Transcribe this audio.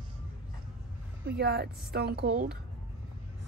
We got Stone Cold.